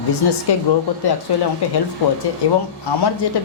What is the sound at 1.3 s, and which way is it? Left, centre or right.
Speech, left.